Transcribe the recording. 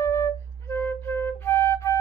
(no speech)